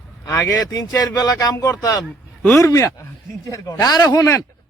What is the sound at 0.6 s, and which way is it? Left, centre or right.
Speech, left.